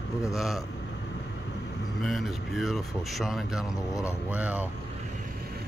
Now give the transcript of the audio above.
Look at that. The moon is beautiful, shining down on the water. Wow.